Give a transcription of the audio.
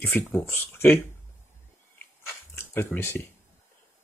If it moves, okay? Let me see.